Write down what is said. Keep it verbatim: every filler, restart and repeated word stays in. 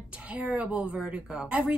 Terrible vertigo. Every